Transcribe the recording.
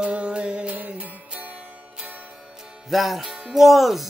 That was.